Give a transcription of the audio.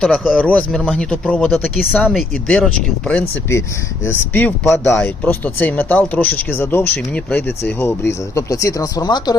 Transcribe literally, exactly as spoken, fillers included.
Розмір магнітопровода такий самий, і дирочки, в принципі, співпадають. Просто цей метал трошечки задовший, мені прийдеться його обрізати. Тобто ці трансформатори.